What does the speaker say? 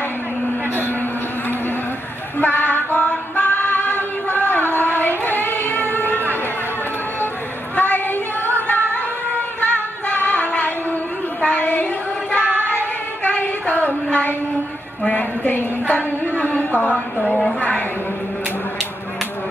Và con ban lời thầy như trái cam gia lành, thầy như trái cây thơm lành, nguyện tinh tấn con tu hành.